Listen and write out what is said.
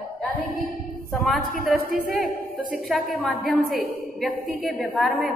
यानी कि समाज की दृष्टि से तो शिक्षा के माध्यम से व्यक्ति के व्यवहार में।